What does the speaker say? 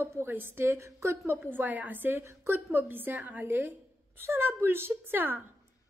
Mo pou reste, kot mo pou vwayaze, kot mo bizin ale. Tousala bullshit sa.